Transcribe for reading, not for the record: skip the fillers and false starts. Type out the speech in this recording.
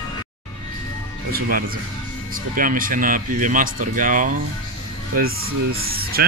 Proszę bardzo. Skupiamy się na piwie Mastor Gao. To jest z czym?